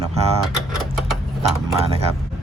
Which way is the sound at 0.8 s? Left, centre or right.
Centre.